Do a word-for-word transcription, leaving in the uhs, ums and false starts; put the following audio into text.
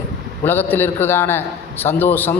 உலகத்தில் இருக்கிறதான சந்தோஷம்.